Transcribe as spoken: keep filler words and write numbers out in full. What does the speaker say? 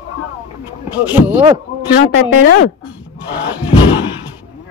Nó tê tê đó.